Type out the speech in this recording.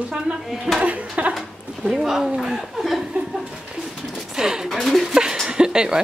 Susanna. Kiva. Ei vai?